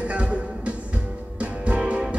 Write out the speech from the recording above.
Heavens.